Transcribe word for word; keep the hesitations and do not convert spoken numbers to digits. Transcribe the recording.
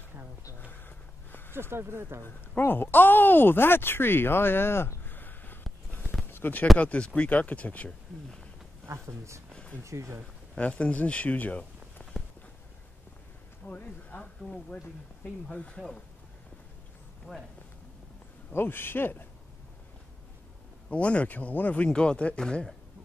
Just over there, Darryl. Oh, oh, that tree. Oh, yeah. Let's go check out this Greek architecture. Mm. Athens in Suzhou. Athens and Suzhou. Oh, it is outdoor wedding theme hotel. Where? Oh shit. I wonder. I wonder if we can go out there in there.